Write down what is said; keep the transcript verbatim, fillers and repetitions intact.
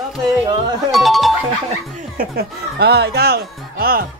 Okay. Oh. Ah, ikaw. Ah.